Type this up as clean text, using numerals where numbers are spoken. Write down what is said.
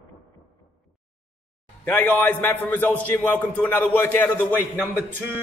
G'day guys, Matt from Resultz Gym. Welcome to another workout of the week, number 2.